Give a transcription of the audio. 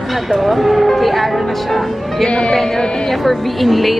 Na to, kay Aaron na siya. Yan ang penalty niya for being late.